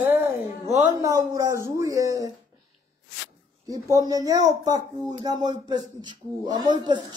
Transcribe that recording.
Hej, on ma urazuje. Ty po mne neopakuj na moju pesničku. A moju pesničku.